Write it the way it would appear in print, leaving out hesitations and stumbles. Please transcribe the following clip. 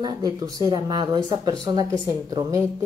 De tu ser amado, a esa persona que se entromete.